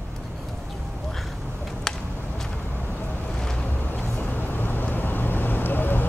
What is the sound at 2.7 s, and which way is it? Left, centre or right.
Vehicle, left.